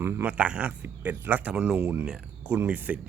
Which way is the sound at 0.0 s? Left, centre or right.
Right.